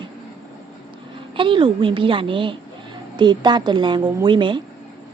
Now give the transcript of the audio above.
အဲ့ဒီလိုဝင်ပြီးတာနဲ့ဒေသတလံကိုမွေးမယ်။